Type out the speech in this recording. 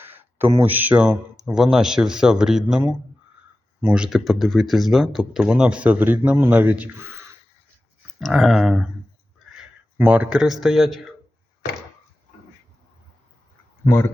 Тому що вона ще вся в рідному. Можете подивитись, да? Тобто вона вся в рідному, навіть маркери стоять.